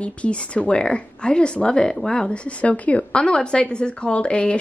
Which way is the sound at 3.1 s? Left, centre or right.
Left.